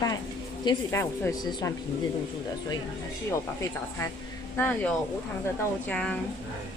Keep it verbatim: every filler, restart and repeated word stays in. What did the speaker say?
拜，今天是礼拜五，所以是算平日入住的，所以还是有 buffet 早餐。那有无糖的豆浆。